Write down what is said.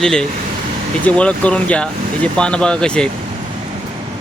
आहे. हिची ओळख करून घ्या. हिची पानं बघा कशी आहेत.